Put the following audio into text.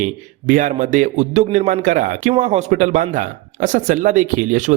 बिहारमध्ये उद्योग निर्माण करा किंवा हॉस्पिटल बांधा, असा सल्ला देखील यशवंत.